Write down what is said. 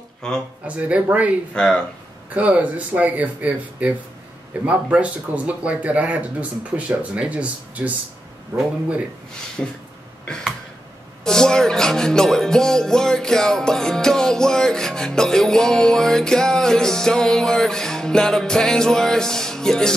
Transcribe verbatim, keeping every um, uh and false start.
Huh? I said they brave. How? Cause it's like if if if if my breasticles look like that, I had to do some push-ups, and they just just rolling with it. Work, no it won't work out, but it don't work, no it won't work out, it don't work, now the pain's worse, yeah it's.